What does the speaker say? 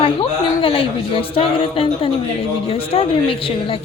I hope ನಿಮಗೆಲ್ಲ ಈ video ಇಷ್ಟ ಆಗಿರುತ್ತೆ ಅಂತ. ನಿಮಗೆಲ್ಲ ಈ ವಿಡಿಯೋ ಇಷ್ಟ ಆದರೆ make sure like.